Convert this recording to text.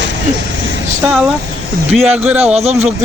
শালা বিয়া করে হজম শক্তি।